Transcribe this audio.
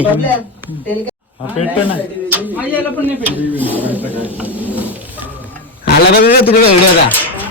हा, पेटतं ना. आला बघा तिकडे व्हिडिओ आता.